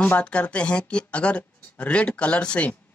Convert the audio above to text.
हम बात करते हैं कि अगर रेड कलर से।